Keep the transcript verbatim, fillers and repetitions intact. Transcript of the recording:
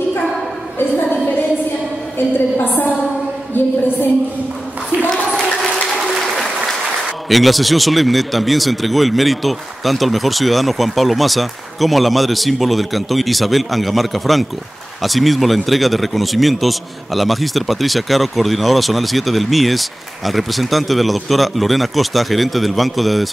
Es la diferencia entre el pasado y el presente. En la sesión solemne también se entregó el mérito tanto al mejor ciudadano Juan Pablo Maza como a la madre símbolo del cantón Isabel Angamarca Franco. Asimismo, la entrega de reconocimientos a la magíster Patricia Caro, coordinadora zonal siete del M I E S, al representante de la doctora Lorena Costa, gerente del Banco de Desarrollo.